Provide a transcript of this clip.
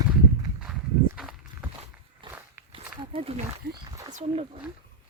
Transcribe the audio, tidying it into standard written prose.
ছাতা দিলাম, হ্যাঁ, প্রচণ্ড গরম।